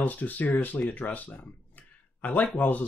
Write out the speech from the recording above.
To seriously address them. I like Wells's